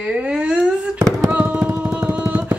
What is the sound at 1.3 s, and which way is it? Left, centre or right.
Music, right.